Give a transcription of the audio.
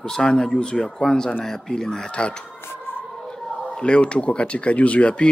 Kusanya juzu ya kwanza na ya pili na ya tatu. Leo tuko katika juzu ya pili.